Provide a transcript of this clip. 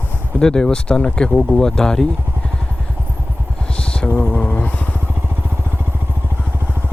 ಇದೇ ದೇವಸ್ಥಾನಕ್ಕೆ ಹೋಗುವ ದಾರಿ. ಸೊ.